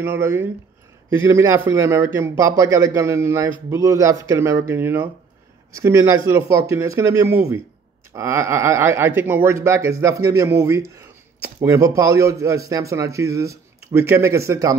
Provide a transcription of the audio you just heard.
You know what I mean? He's gonna be an African American. Popeye got a gun and a knife. Blue's African American, you know. It's gonna be a nice little fucking. It's gonna be a movie. I take my words back. It's definitely gonna be a movie. We're gonna put Polly-O stamps on our cheeses. We can't make a sitcom.